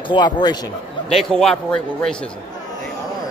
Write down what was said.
Cooperation. They cooperate with racism. They are.